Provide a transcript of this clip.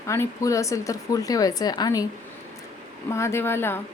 आणि फूल असेल तर फूल ठेवायचं आहे आणि महादेवाला.